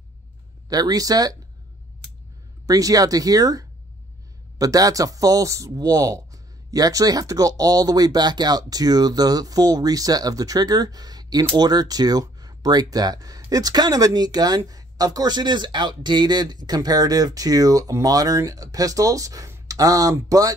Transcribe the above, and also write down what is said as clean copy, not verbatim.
That reset brings you out to here, but that's a false wall. You actually have to go all the way back out to the full reset of the trigger in order to break that. It's kind of a neat gun. Of course, it is outdated comparative to modern pistols, but